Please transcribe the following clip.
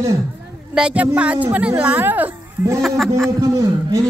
Để cho bà chúng mình lá rồi. Boy, girl, come here.